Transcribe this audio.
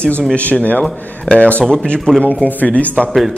Preciso mexer nela, eu só vou pedir pro Lemão conferir se está apertado.